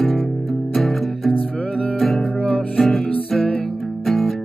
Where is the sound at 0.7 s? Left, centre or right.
Centre.